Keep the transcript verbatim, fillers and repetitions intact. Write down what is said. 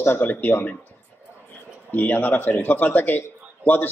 Col·lectivament i anar a fer-ho. I fa falta que quatre.